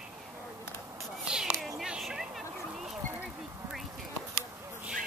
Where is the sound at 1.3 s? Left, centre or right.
Centre.